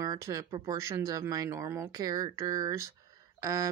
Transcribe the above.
To proportions of my normal characters.